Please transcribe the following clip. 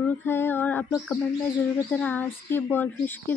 खाए और आप लोग कमेंट में ज़रूर बताना आज की बॉल फिश की।